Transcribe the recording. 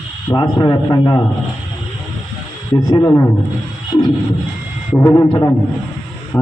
రాష్ట్ర వ్యాప్తంగా ఎస్సీలను విభజించడం.